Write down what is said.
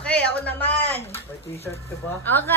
Okay, ako naman. May t-shirt ka ba? Okay.